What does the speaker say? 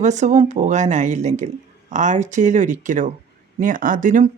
ദിവസവും പോകാനായില്ലെങ്കിൽ ആഴ്ചയിലൊരിക്കലോ ഇനി അതിനും.